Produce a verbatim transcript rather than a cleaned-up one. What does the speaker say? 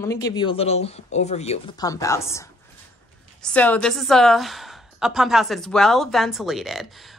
Let me give you a little overview of the pump house. So this is a, a pump house that's well ventilated.